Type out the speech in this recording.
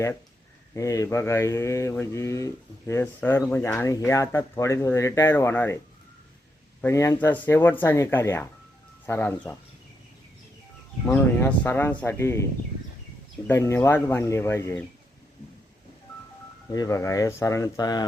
हे बघा, हे म्हणजे हे सर म्हणजे आणि हे आता थोडे दिवस रिटायर होणार आहे, पण यांचा शेवटचा निकाल ह्या सरांचा, म्हणून ह्या सरांसाठी धन्यवाद मानले पाहिजे. हे बघा, हे सरांचा.